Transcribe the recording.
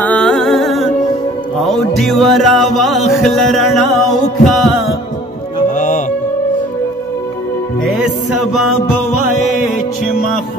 او ډیوه راواخله رڼا وکړه. ای سبا به وایې چې ما.